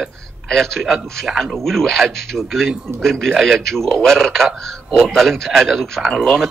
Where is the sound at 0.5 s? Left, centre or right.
Centre.